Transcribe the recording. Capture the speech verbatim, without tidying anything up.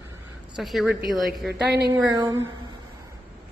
So here would be like your dining room.